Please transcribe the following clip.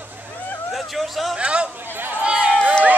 Is that your song? No.